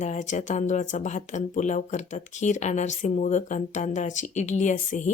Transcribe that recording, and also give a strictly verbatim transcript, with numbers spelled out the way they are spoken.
तांदळाच्या तांदूळाचा भात आणि पुलाव करतात. खीर, अनारसे, मोदक आणि तांदळाची इडली असेही.